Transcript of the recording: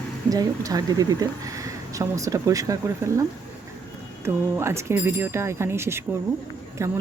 যাই হোক, ঝাড় দিতে দিতে সমস্তটা পরিষ্কার করে ফেললাম। তো আজকের ভিডিওটা এখানেই শেষ করব। কেমন?